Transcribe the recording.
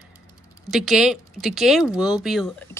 The game will be.